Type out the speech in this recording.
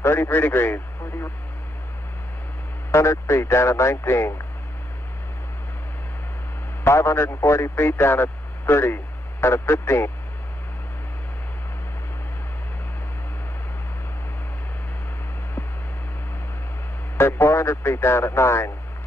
33 degrees. 100 feet down at 19. 540 feet down at 30. Down at 15. 400 feet down at 9.